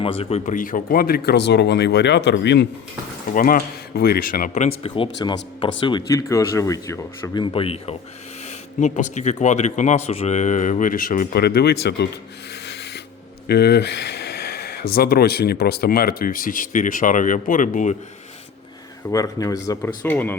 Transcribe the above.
З якої приїхав квадрік, розорваний варіатор, вона вирішена. В принципі, хлопці нас просили тільки оживити його, щоб він поїхав. Ну, оскільки квадрік у нас, уже вирішили передивитися тут. Задрочені просто мертві всі чотири шарові опори були. Верхня ось запресована.